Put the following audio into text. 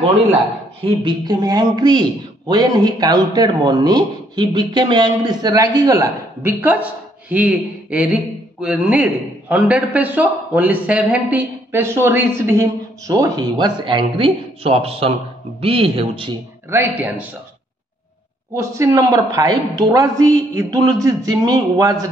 ଗଣିଲା। He became angry. When he counted money, he became angry. ସେ ରାଗିଗଲା because he need 100 peso, only 70 peso reached him, so he was angry. So option B ହେଉଛି right answer. Question number 5. Doraji Edulji Jimmy was